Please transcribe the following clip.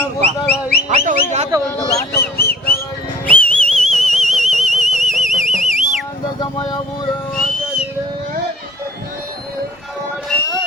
அந்த சமயபுர வாசலிலே.